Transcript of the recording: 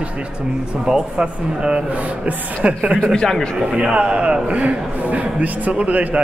Nicht zum Bauch fassen. Ich fühlte mich angesprochen, ja. Nicht zu Unrecht.